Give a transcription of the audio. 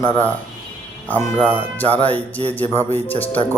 আমরা যারাই যে যেভাবেই চেষ্টা।